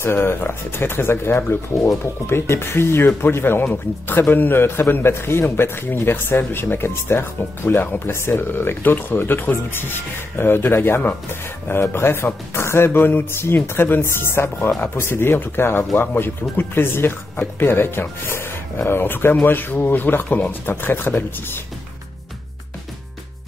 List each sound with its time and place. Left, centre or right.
0.0 s speech: left